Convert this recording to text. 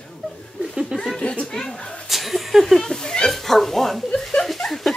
That's part one.